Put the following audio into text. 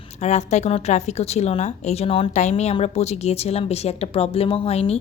আর রাস্তায় কোনো ট্রাফিকও ছিল না, এই জন্য অন টাইমেই আমরা পৌঁছে গিয়েছিলাম, বেশি একটা প্রবলেমও হয়নি।